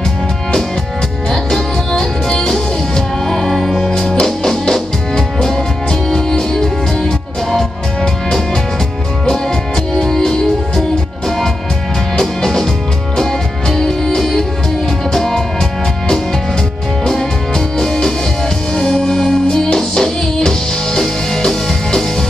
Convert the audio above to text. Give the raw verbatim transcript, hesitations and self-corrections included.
I don't know what to do with that. Yeah. What do you think about? What do you think about? What do you think about? What do you do when you sleep?